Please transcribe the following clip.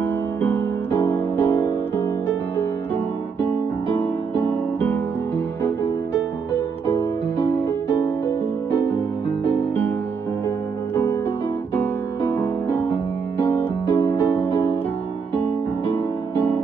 (no speech)